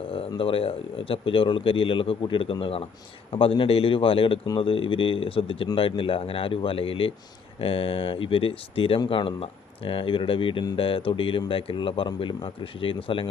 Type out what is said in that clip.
എന്താ പറയുക, ചപ്പ് ചവറുകൾ കരിയിലകളൊക്കെ കൂട്ടിയെടുക്കുന്നത് കാണാം. അപ്പോൾ അതിനിടയിലൊരു വല എടുക്കുന്നത് ഇവർ ശ്രദ്ധിച്ചിട്ടുണ്ടായിരുന്നില്ല. അങ്ങനെ ആ ഒരു വലയിൽ ഇവർ സ്ഥിരം കാണുന്ന ഇവരുടെ വീടിന്റെ തൊടിയിലും ബാക്കിലുള്ള പറമ്പിലും ആ കൃഷി ചെയ്യുന്ന സ്ഥലങ്ങളിൽ.